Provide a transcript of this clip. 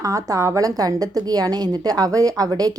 ആ താവളം കണ്ടെത്തുകയാണ്. എന്നിട്ട് അവർ അവിടേക്ക്